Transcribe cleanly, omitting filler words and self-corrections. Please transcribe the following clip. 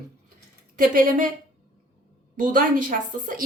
Tepeleme buğday nişastası.